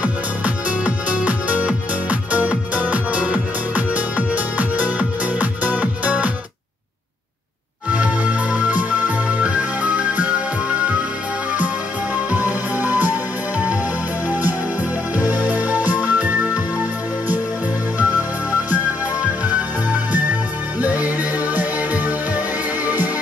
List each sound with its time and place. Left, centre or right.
0.7 s music: right
7.9 s music: right
12.3 s music: right
15.1 s music: right
20.8 s music: right